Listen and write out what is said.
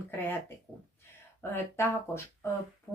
Конкретику. Також.